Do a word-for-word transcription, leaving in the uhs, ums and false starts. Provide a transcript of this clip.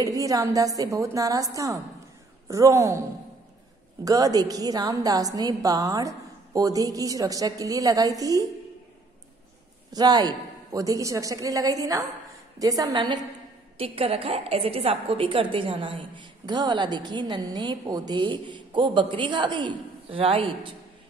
भी रामदास से बहुत नाराज था। रॉन्ग। ग देखिए, रामदास ने बाड़ पौधे की सुरक्षा के लिए लगाई थी। राइट, पौधे की सुरक्षा के लिए लगाई थी ना, जैसा मैम ने टिक कर रखा है as it is आपको भी करते जाना है। घ वाला देखिए, नन्हे पौधे को बकरी खा गई। राइट।